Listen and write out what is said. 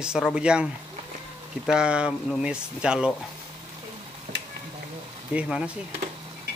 Serobujang. Kita numis calo. Ih, mana sih?